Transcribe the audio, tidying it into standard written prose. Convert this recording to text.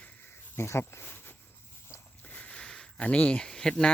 นี่ครับ อันนี้เฮ็ดนา